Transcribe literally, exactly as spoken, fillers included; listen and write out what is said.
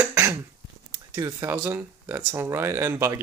two thousand, that's all right, and buggy.